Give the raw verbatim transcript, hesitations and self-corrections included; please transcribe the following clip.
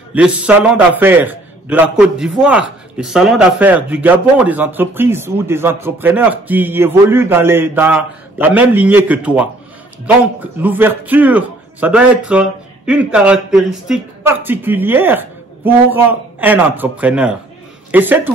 Les salons d'affaires de la Côte d'Ivoire, les salons d'affaires du Gabon, des entreprises ou des entrepreneurs qui évoluent dans, les, dans la même lignée que toi. Donc, l'ouverture, ça doit être une caractéristique particulière pour un entrepreneur. Et cette